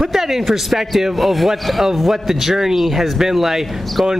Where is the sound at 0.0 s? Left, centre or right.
Centre.